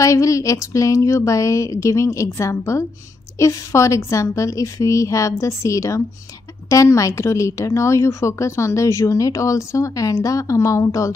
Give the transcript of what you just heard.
I will explain you by giving example. If for example, if we have the serum 10 microliter, now you focus on the unit also and the amount also.